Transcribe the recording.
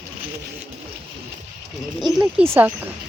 এগুলো কি শাক?